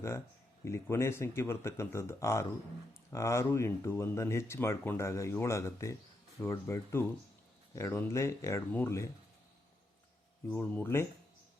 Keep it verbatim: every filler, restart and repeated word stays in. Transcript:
ಇಲ್ಲಿ ಕೊನೆಯ ಸಂಖ್ಯೆ ಬರ್ತಕ್ಕಂಥದ್ದು ಆರು. ಆರು ಇಂಟು ಒಂದನ್ನು ಹೆಚ್ಚು ಮಾಡಿಕೊಂಡಾಗ ಏಳಾಗುತ್ತೆ. Divide by two, ಎರಡು ಒಂದಲೇ ಎರಡು ಮೂರಲೇ, ಏಳು ಮೂರಲೇ.